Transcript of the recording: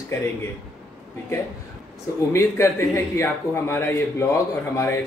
करेंगे, ठीक है। सो उम्मीद करते हैं कि आपको हमारा ये ब्लॉग और हमारा ये